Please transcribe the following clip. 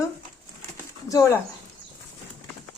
ಜೋಳ.